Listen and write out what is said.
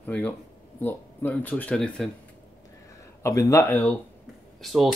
There we go. Look, not even touched anything. I've been that ill. It's all